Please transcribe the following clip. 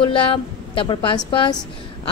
করলাম, তারপর pass pass.